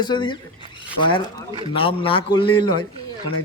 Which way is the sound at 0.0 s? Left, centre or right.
Centre.